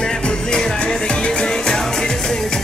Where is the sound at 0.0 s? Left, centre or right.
Centre.